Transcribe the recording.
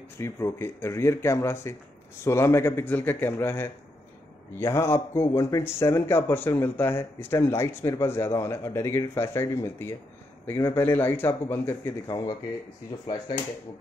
3 Pro के rear camera से। 16 megapixel का कैमरा है। यहाँ आपको 1.7 का अपर्चर मिलता है। इस टाइम लाइट्स मेरे पास ज़्यादा ऑन है और dedicated flash light भी मिलती है, लेकिन मैं पहले लाइट्स आपको बंद करके दिखाऊंगा कि इसकी जो फ्लैश लाइट है वो।